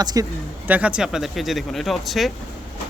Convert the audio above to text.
আজকে দেখাচ্ছি আপনাদেরকে যে দেখুন, এটা হচ্ছে।